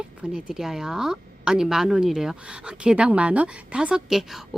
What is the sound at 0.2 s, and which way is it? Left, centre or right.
Speech, centre.